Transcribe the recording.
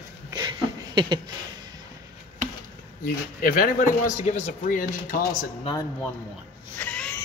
If anybody wants to give us a free engine, call us at 911.